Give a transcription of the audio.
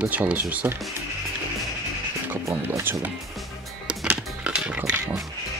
Çalışırsa kapağını da açalım. Bakalım. Ha.